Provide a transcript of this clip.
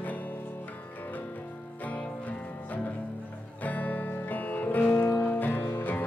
(no speech)